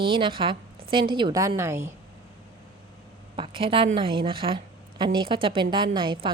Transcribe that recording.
นี้นะคะ เส้นที่อยู่ด้านใน ปักแค่ด้านในนะคะ อันนี้ก็จะเป็นด้านในฝั่ง